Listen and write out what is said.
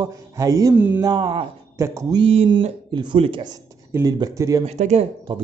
هيمنع تكوين ال folic acid اللي البكتيريا محتاجاه. طب.